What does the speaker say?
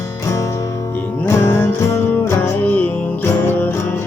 ยิ่งนานเท่าไรยิ่งจน